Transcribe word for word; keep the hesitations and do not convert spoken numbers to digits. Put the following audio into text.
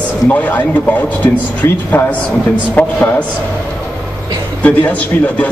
Neu eingebaut, den Street Pass und den Spot Pass. Der D S-Spieler, der